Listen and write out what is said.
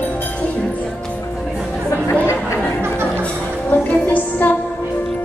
Look at this stuff.